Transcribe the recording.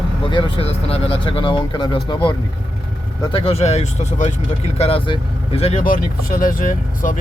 Bo wielu się zastanawia, dlaczego na łąkę na wiosnę obornik. Dlatego, że już stosowaliśmy to kilka razy. Jeżeli obornik przeleży sobie,